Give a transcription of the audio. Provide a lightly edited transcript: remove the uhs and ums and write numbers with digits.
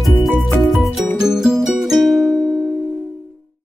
(no speech)